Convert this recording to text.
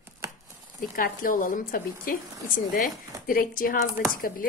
Dikkatli olalım tabii ki. İçinde direkt cihaz da çıkabilir.